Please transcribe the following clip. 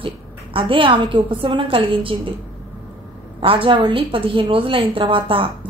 అదే ఆమెకి ఉపశమనం కలిగించింది. రాజా వెళ్ళి 15 రోజులైన తర్వాత.